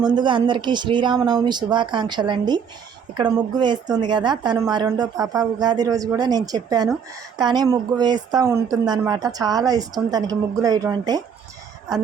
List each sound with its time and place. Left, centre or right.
0.0 s a woman's voice: centre